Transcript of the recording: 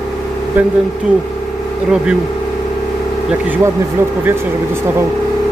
Będę tu robił jakiś ładny wlot powietrza, żeby dostawał.